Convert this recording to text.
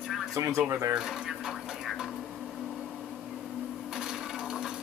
Someone's over there.